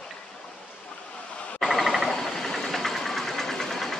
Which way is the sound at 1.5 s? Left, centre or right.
Centre.